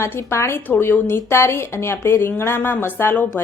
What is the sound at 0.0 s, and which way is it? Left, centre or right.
A woman's voice, left.